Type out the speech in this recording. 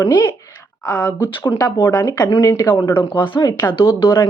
గుచ్చుకుంటా పోవడానికి కన్వీనియంట్గా ఉండడం కోసం ఇట్లా దూర దూరంగా.